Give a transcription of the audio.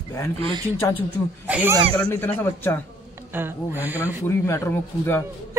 बहन के लोड़े चिन चान चुन चुन, एक बहन का लौंडा इतना सा बच्चा, वो बहन का लौंडा पूरी मेट्रो में कूदा।